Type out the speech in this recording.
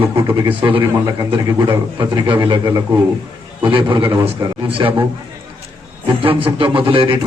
కూటమికి సోదరి అందరికీ కూడా పత్రికా విలేకరులకు హృదయపూర్వక నమస్కారం. చూశాము, విధ్వంసంతో మొదలైనటువంటి.